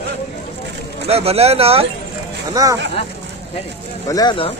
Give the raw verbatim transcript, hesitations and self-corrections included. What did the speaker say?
అన్నా భలే అన్నా, అన్నా భలే అన్నా.